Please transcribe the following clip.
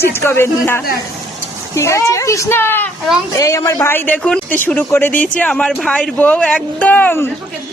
ছিটকাবেন না, ঠিক আছে? কৃষ্ণা। এই আমার ভাই দেখুন শুরু করে দিয়েছে, আমার ভাইয়ের বউ একদম।